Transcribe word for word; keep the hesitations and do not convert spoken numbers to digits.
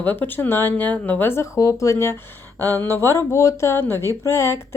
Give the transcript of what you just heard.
Нове починання, нове захоплення, нова робота, нові проекти.